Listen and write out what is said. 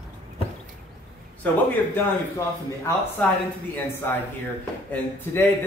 So what we have done, we've gone from the outside into the inside here, and today